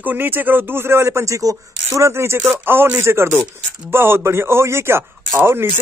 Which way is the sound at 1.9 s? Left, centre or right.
Right.